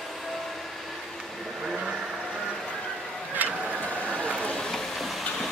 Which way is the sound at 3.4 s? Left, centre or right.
Right.